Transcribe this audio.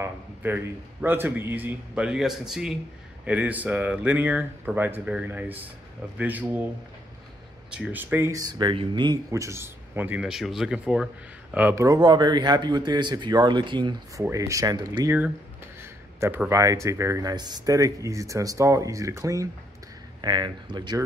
Very relatively easy, but as you guys can see, it is linear, provides a very nice visual to your space, very unique, which is one thing that she was looking for. But overall, very happy with this. If you are looking for a chandelier that provides a very nice aesthetic, easy to install, easy to clean, and luxurious.